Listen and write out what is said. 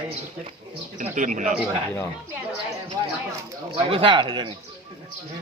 ตื่นๆพุ่นแล้ว พี่น้อง เอาคือซ่าเถอะนี่